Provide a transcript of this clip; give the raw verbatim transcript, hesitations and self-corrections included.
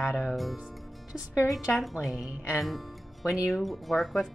Shadows, just very gently. And when you work with